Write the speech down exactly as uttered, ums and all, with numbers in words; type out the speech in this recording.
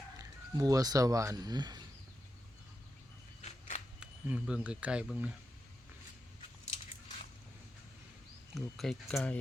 บัวสวรรค์ อืมเบิ่งใกล้ๆเบิ่งนะ ดูใกล้ๆ